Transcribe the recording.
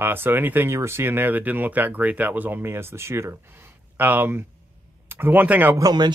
So anything you were seeing there that didn't look that great, that was on me as the shooter. The one thing I will mention